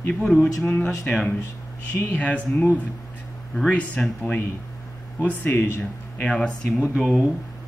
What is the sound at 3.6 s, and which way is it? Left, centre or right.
Speech, centre.